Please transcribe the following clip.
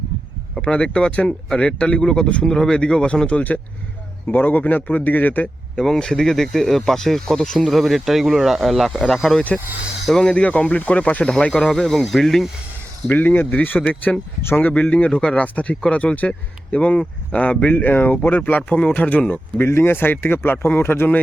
আপনারা দেখতে পাচ্ছেন রেড টালিগুলো কত সুন্দরভাবে এদিকেও বসানো চলছে বড় গোপীনাথপুরের দিকে যেতে, এবং সেদিকে দেখতে পাশে কত সুন্দরভাবে রেড টালিগুলো রাখা রয়েছে এবং এদিকে কমপ্লিট করে পাশে ঢালাই করা হবে। এবং বিল্ডিংয়ের দৃশ্য দেখছেন, সঙ্গে বিল্ডিংয়ে ঢোকার রাস্তা ঠিক করা চলছে এবং উপরের প্ল্যাটফর্মে ওঠার জন্য, বিল্ডিংয়ের সাইড থেকে প্ল্যাটফর্মে ওঠার জন্য।